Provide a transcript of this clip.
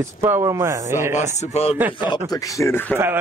It's Power Man. Sabah sporunu yaptık yine.